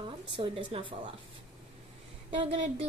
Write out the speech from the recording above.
on so it does not fall off. Now we're going to do